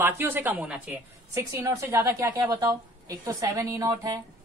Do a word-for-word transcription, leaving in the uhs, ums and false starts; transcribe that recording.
बाकियों से कम होना चाहिए। Six E not से ज्यादा क्या क्या बताओ, एक तो seven E not है।